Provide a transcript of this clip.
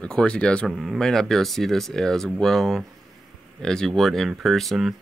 Of course, you guys might not be able to see this as well as you would in person.